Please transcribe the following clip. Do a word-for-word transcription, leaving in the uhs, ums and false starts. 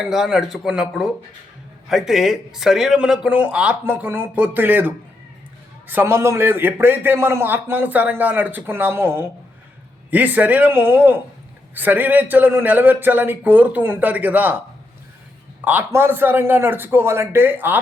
నడుచుకున్నప్పుడు అయితే శరీరమునకును ఆత్మకును పొత్తు లేదు, సంబంధం లేదు. ఎప్పుడైతే మనం ఆత్మానుసారంగా నడుచుకున్నామో ఈ శరీరము శరీరేచ్ఛలను నెరవేర్చాలని కోరుతూ ఉంటుంది కదా. ఆత్మానుసారంగా నడుచుకోవాలంటే.